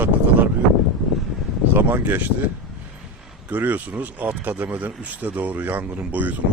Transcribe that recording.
Dakika kadar bir zaman geçti. Görüyorsunuz alt kademeden üste doğru yangının boyutunu.